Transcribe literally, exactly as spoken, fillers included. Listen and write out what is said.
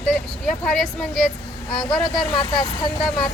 F R S म्हणजेच अ, गरोदर माता, स्तनदा माता.